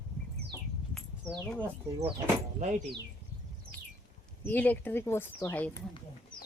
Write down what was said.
चालूच असतं, light. Electric वस्तू आहेत.